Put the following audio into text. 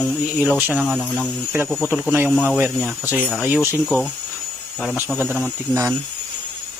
Iilaw siya ng ano, ng pinagpuputol ko na yung mga wire niya kasi ayusin ko para mas maganda naman tignan.